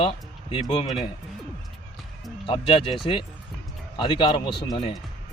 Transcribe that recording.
ఈ భూమిని కబ్జా చేసి అధికారం వస్తుందని.